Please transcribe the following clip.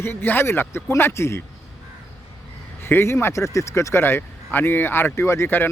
ही घ्यावी लागते कुणाचीही, हेही मात्र तितकंच खरं आहे. आणि RTO अधिकाऱ्यांना.